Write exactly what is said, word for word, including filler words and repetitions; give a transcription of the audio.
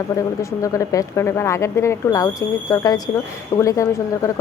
তারপরে এগুলোকে সুন্দর করে পেস্ট করে নেব। আর আগের দিনের একটু লাউ চিংড়ির তরকারি ছিল, ওগুলিকে আমি সুন্দর করে।